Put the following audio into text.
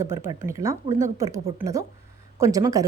பருப்பு ஆட் பண்ணிக்கலாம். உளுந்தம்பருப்பு போட்டுனதும் கொஞ்சமாக.